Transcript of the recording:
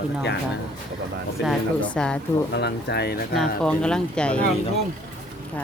พี่น้องค่ะ สาธุสาธุ กำลังใจแล้วก็ นาของกำลังใจ เนาะ ค่ะ